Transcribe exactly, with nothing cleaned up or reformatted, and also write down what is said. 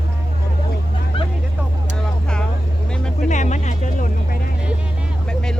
ระวังเท้าไม่มัน คุณแม่มันอาจจะหล่นลงไปได้นะ ไม่ไม่